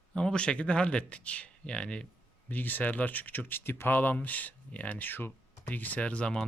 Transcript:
Ama bu şekilde hallettik. Yani bilgisayarlar çünkü çok ciddi pahalanmış. Yani şu bilgisayarı zaman.